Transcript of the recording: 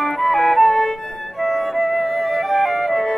(no speech)